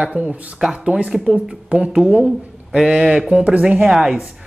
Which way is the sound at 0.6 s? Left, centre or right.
Centre.